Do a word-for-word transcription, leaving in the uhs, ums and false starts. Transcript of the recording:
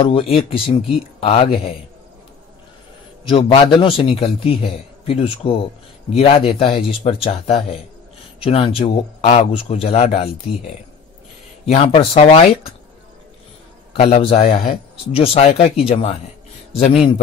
और वो एक किस्म की आग है जो बादलों से निकलती है, फिर उसको गिरा देता है जिस पर चाहता है, चुनांचे वो आग उसको जला डालती है। यहाँ पर सवाइक का लफ्ज़ आया है जो साइका की जमा है, ज़मीन पर।